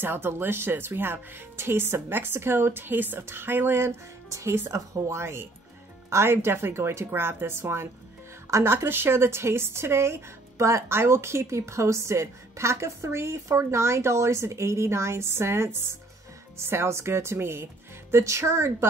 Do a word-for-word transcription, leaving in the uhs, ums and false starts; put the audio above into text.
Sound delicious. We have Taste of Mexico, Taste of Thailand, Taste of Hawaii. I'm definitely going to grab this one. I'm not gonna share the taste today, but I will keep you posted. Pack of three for nine dollars and eighty-nine cents. Sounds good to me. The churn